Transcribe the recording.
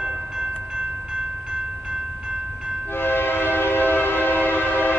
(no speech)